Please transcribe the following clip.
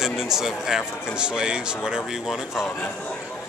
Descendants of African slaves, whatever you want to call them.